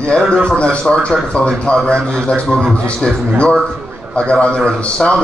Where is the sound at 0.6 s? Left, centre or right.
Left.